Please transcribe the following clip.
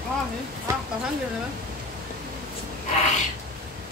Ah, sí. Ah, bastante, ¿verdad?